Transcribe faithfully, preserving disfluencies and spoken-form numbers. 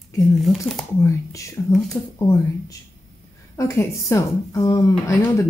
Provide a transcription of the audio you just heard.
Again, a lot of orange, a lot of orange. Okay, so um, I know that